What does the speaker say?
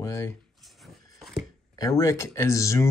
Way. Eric Ezume.